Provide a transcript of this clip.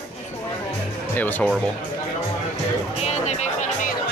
It was horrible. And they made fun of me.